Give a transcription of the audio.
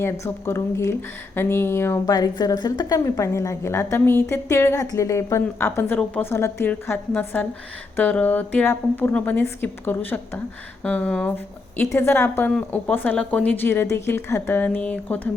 Absorb करून घेईल आणि बारीक जर असेल तर कमी पाणी लागेल. आता मी इथे तीळ घातलेले आहे, पण आपण जर उपवासाला तीळ खात नसाल तर तीळ आपण पूर्णपणे स्किप करू शकता. इथे जर आपण उपवासाला कोणी जिरे देखील खातं आणि कोथिंबीर.